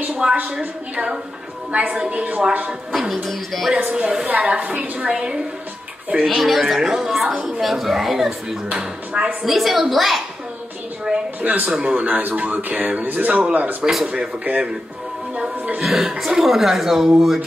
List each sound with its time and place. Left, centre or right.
0.1 s a sound: centre
0.4 s speech: right
2.9 s speech: centre
3.7 s speech: right
4.3 s speech: right
6.2 s speech: centre
11.1 s a sound: centre
11.4 s speech: right
15.3 s music: right
15.8 s speech: centre